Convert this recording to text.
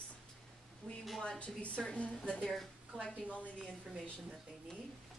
We want to be certain that they're collecting only the information that they need.